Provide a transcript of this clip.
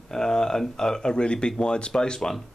A really big wide space one.